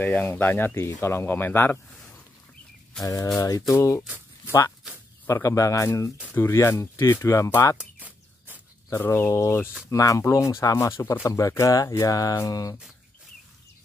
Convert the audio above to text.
Yang tanya di kolom komentar itu, Pak, perkembangan durian D24 terus namplung sama super tembaga yang.